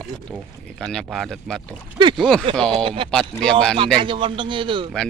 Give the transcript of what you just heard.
Tuh, ikannya padat banget tuh. Lompat dia bandeng. Lompat aja bandengnya itu.